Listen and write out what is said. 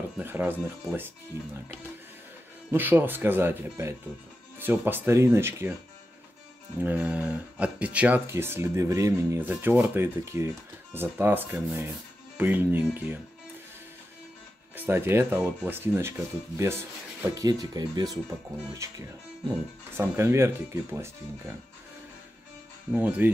Разных пластинок. Ну что сказать опять тут. Все по стариночке. Отпечатки, следы времени, затертые такие, затасканные, пыльненькие. Кстати, эта вот пластиночка тут без пакетика и без упаковочки. Ну, сам конвертик и пластинка. Ну вот видите.